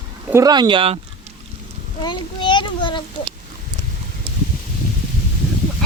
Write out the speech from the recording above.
குர்றாங்க. எனக்கு வேணும் பிறக்கும்.